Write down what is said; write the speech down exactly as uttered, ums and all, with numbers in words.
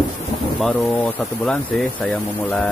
Baru satu bulan sih saya memulai.